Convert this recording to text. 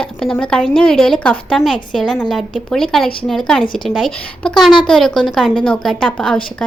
അപ്പോൾ നമ്മൾ കഴിഞ്ഞ വീഡിയോയിൽ കഫ്താൻ മാക്സിയുള്ള നല്ല അടിപൊളി കളക്ഷനുകൾ കാണിച്ചിട്ടുണ്ടായി. അപ്പോൾ കാണാത്തവരൊക്കെ ഒന്ന് കണ്ടു നോക്കുക കേട്ടോ. അപ്പോൾ ആവശ്യക്കാർ.